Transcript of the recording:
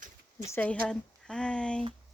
Say hi. Hi.